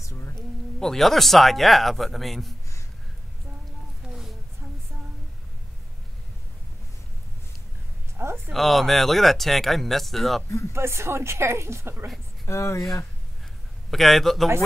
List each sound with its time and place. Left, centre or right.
0.0 s a sound: left
0.4 s speech: centre
4.1 s a sound: centre
8.5 s speech: centre
10.7 s a woman's voice: right
12.4 s speech: left
13.8 s speech: centre